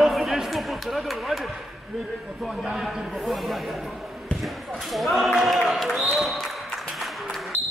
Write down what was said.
Olsun, geçti o pozisyon, hadi oğlum hadi. Evet Batuhan geldik geri, Batuhan gel.